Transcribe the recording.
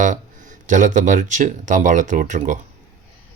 ஜலத்தை மறித்து தாம்பாளத்தை விட்டுருங்கோ.